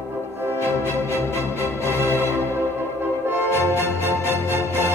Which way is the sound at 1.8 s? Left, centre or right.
Right.